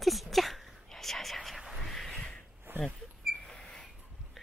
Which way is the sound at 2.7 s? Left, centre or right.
Right.